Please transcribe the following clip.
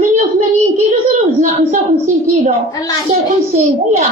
88 kilu, tura wezneɣ 55 kilu. Allah. 56, aya.